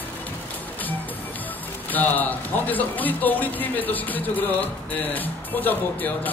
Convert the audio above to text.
자, 가운데서 우리 팀의 또 시그니처 그런, 네, 포즈 한번 볼게요. 자.